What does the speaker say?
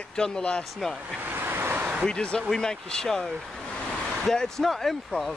On the last night. We make a show that it's not improv.